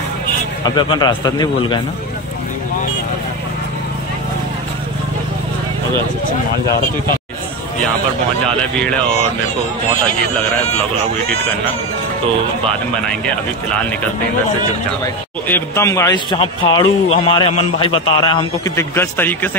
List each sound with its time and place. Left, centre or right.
0.7 s speech: centre
15.4 s speech: centre